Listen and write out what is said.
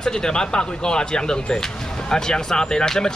这一块买百几箍啦，一人两块，啊，一人三块啦，啥物？